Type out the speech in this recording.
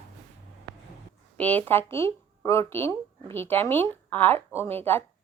পেয়ে থাকি protein, vitamin আর omega.